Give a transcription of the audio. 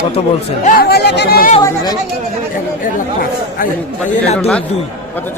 কত বলছেন? কত বলছেন? 1 লাখ 5। কত? দুই। কত?